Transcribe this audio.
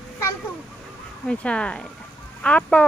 ซัมซุง ไม่ใช่ Oppo.